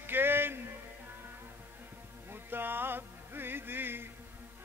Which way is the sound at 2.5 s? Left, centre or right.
Right.